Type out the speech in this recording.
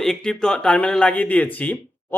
Active টার্মিনালে লাগিয়ে দিয়েছি।